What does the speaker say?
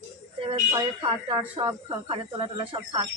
তো এবার ঘরের খাট টাট সব খাটের তোলা টোলা সব।